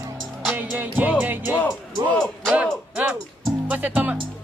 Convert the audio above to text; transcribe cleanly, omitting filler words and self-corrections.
Yeah. Você toma.